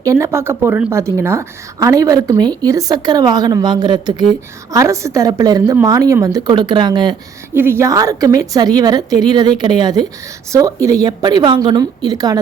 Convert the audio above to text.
என்ன பார்க்க போகிறோன்னு பார்த்தீங்கன்னா, அனைவருக்குமே இருசக்கர வாகனம் வாங்குறதுக்கு அரசு தரப்புல இருந்து மானியம் வந்து கொடுக்குறாங்க. இது யாருக்குமே சரி வர தெரிகிறதே கிடையாது. ஸோ இதை எப்படி வாங்கணும், இதுக்கான